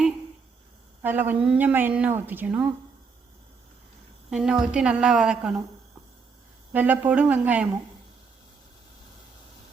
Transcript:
அதில் கொஞ்சமாக எண்ணெய் ஊற்றிக்கணும். எண்ணெய் ஊற்றி நல்லா வதக்கணும். வெள்ளைப்பூடும் வெங்காயமும்.